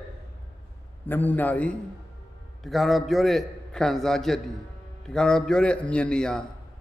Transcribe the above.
နမူနာတွေ ဒကာတော်ပြောတဲ့ခံစားချက်တွေ ဒကာတော်ပြောတဲ့အမြင်နေရာ။